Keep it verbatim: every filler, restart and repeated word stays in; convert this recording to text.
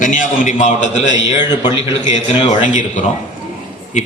கன்னியாகுமரி மாவட்டத்தில் ஏழு பள்ளிகளுக்கு ஏற்கனவே வழங்கியிருக்கிறோம்.